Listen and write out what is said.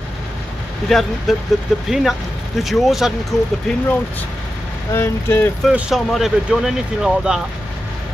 It hadn't, the pin, the jaws hadn't caught the pin right. And first time I'd ever done anything like that.